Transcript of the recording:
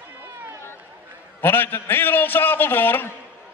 Vanuit het Nederlandse Apeldoorn.